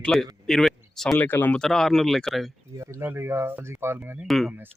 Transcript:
ఇట్లా 20 సంవత్సరాల లెక్కలు అమ్ముతారా, 6 నెలల లెక్క ఇవి? ఇక పిల్లలు ఇక పాలు కానీ అమ్మేస్తారు.